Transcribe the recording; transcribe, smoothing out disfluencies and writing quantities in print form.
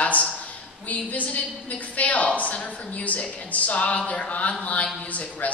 We visited MacPhail Center for Music and saw their online music